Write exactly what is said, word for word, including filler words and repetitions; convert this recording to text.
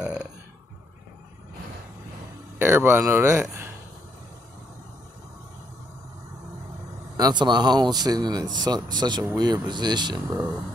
Everybody know that. I'm talking about home sitting in su- such a weird position, bro.